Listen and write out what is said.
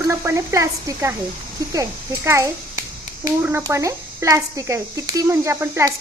पूर्णपणे प्लॅस्टिक आहे. ठीक आहे, हे काय आहे? पूर्णपणे प्लॅस्टिक आहे. किती म्हणजे आपण प्लॅस्टिक.